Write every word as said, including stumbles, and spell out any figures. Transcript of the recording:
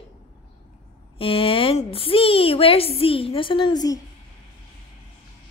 And Z. Where's Z? Nasaan ang Z?